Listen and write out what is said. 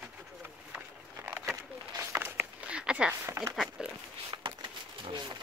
আচ্ছা, এটা থাকতে।